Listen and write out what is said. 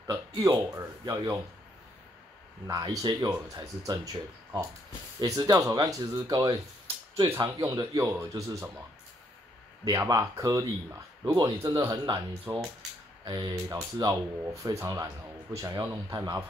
的诱饵要用哪一些诱饵才是正确的？哦，野池钓手竿其实各位最常用的诱饵就是什么？俩吧颗粒嘛。如果你真的很懒，你说，哎，老师啊，我非常懒哦，我不想要弄太麻烦。